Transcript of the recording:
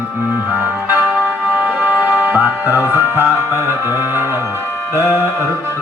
បានត្រូវសង្ខារបែដែលរឹង